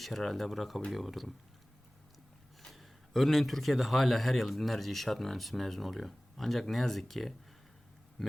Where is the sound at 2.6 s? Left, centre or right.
Centre.